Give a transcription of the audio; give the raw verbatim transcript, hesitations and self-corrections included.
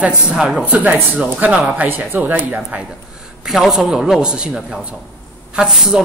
在吃它的肉，正在吃哦。我看到把它拍起来，这我在宜兰拍的。瓢虫有肉食性的瓢虫，它吃肉。